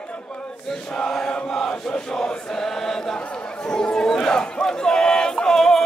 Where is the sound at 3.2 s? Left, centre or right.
Centre.